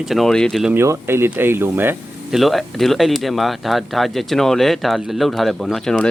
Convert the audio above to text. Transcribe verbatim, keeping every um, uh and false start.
ကျွန်တော်တွေဒီလိုမျိုးအိတ်လေးတအိတ်လိုမယ်ဒီလိုဒီလိုအိတ်လေးထဲမှာဒါဒါကျွန်တော်လည်းဒါလှုပ်ထားတယ်ပေါ့နော်ကျွန်တော်လည်း။